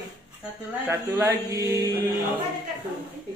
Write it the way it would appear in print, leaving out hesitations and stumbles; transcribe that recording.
Satu lagi. Satu lagi.